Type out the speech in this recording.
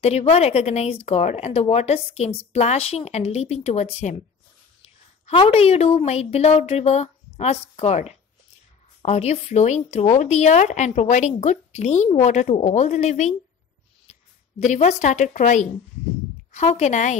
The river recognized God and the waters came splashing and leaping towards him. "How do you do, my beloved river?" asked God. "Are you flowing throughout the earth and providing good clean water to all the living?" The river started crying. "How can I?"